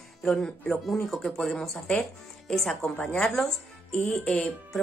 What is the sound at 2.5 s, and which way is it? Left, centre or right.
A woman's voice, centre.